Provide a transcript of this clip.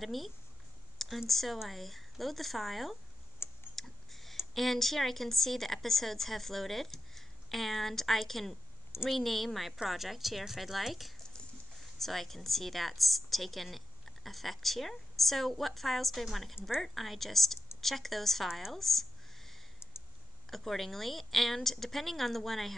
And so I load the file, and here I can see the episodes have loaded, and I can rename my project here if I'd like, so I can see that's taken effect here. So what files do I want to convert? I just check those files accordingly, and depending on the one I